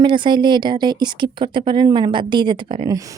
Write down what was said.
আপনারা চাইলে এটারে স্কিপ করতে পারেন, মানে বাদ দিয়ে দিতে পারেন।